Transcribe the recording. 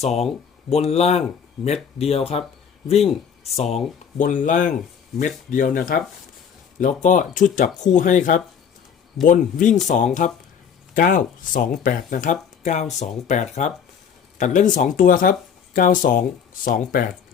2 บนล่างเม็ดเดียวครับ วิ่ง 2 บนล่างเม็ดเดียวนะครับ แล้วก็ชุดจับคู่ให้ครับ บนวิ่ง 2 ครับ 928 นะครับ 928 ครับ ตัดเล่น 2 ตัวครับ 92 28